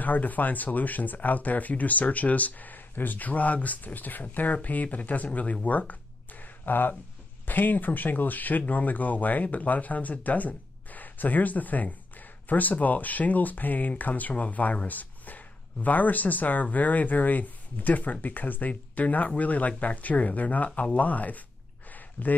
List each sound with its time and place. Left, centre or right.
0.0 s speech: left